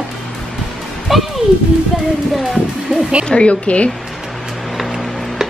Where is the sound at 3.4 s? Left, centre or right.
Left.